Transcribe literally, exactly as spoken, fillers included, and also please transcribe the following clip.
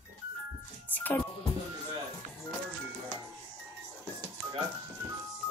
It's good.